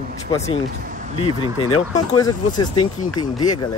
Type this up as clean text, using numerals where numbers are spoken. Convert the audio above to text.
Tipo assim, livre, entendeu? Uma coisa que vocês têm que entender, galera.